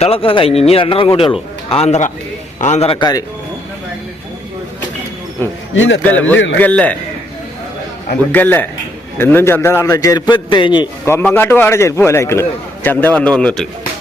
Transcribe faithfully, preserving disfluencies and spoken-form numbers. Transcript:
ഇതൊക്കെ കഴിഞ്ഞ് ഇനി രണ്ടെണ്ണം കൂടിയുള്ളൂ. ആന്ധ്ര ആന്ധ്രക്കാര്. ഉം. ഉഗ്ഗല്ലേ, ഉഗ്ഗല്ലേ, ഉഗ്ഗല്ലേ. എന്നും ചന്ത നടന്ന ചെരുപ്പ് തേഞ്ഞ് കൊമ്പങ്കാട്ട് പാടെ ചെരുപ്പ് പോലെ അയക്കണ് ചന്ത വന്ന് വന്നിട്ട്.